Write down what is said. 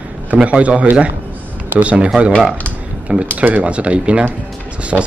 咁你開咗佢咧，就順利開到啦。咁你推去黃色第二邊啦，就鎖。